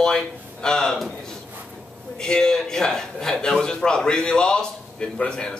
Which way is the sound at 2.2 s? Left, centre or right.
Centre.